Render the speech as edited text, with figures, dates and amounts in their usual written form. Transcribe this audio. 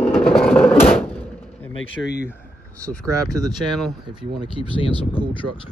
And make sure you subscribe to the channel if you want to keep seeing some cool trucks.